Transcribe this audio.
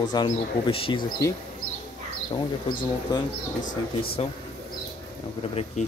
Usar no meu Gol BX aqui. Então já estou desmontando, essa é a intenção. É um virabrequim.